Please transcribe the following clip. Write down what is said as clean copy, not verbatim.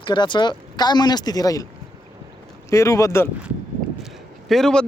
शेतकऱ्याचं काय मनस्थिती राहील पेरूबद्दल? पेरूबद्दल.